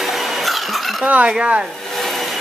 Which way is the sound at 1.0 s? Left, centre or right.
Right.